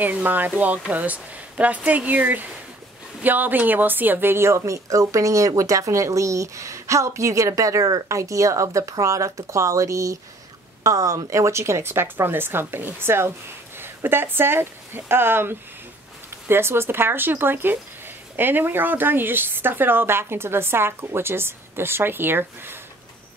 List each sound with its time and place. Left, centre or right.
0.0 s a woman's voice: right